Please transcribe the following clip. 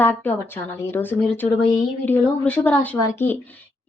Back to our channel. ఈ రోజు మీరు చూడబోయే ఈ వీడియోలో వృషభ రాశి వారికి